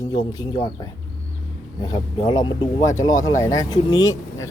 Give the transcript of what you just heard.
ทิ้งยอดไป นะครับ เดี๋ยวเรามาดูว่าจะรอดเท่าไหร่นะ ชุดนี้นะ